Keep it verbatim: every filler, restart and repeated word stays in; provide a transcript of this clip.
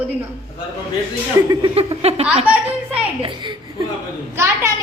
તારે પણ બેટરી ક્યાં મૂકવાની? આ બાજુ સાઈડ. શું આ બાજુ? કાંટાની.